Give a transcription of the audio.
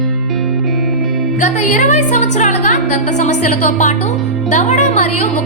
గత 20 సంవత్సరాలుగా దంత సమస్యలతో పాటు దవడ మరియు ముఖ